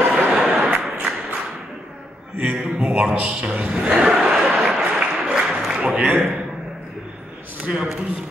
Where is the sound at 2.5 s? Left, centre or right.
Centre.